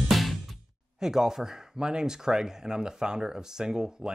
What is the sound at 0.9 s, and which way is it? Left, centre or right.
Speech, centre.